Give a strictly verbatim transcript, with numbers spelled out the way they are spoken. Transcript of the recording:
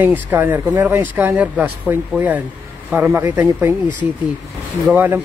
Yung scanner. Kung meron kayong scanner, plus point po yan. Para makita niyo pa yung E C T. Gawa lang.